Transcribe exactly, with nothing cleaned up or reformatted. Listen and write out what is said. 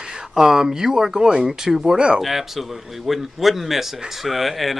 Um, you are going to Bordeaux. Absolutely. Wouldn't wouldn't miss it. Uh, and